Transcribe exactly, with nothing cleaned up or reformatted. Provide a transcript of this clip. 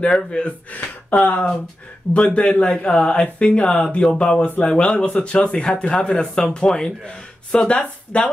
Nervous. Um, but then like uh, I think uh, the Oba was like, well, it was a choice. It had to happen at some point. Yeah. So that's that.